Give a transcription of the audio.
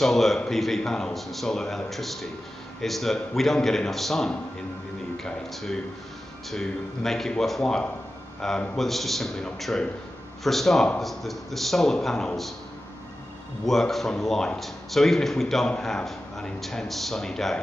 Solar PV panels and solar electricity is that we don't get enough sun in the UK to make it worthwhile. Well, it's just simply not true. For a start, the solar panels work from light. So even if we don't have an intense sunny day,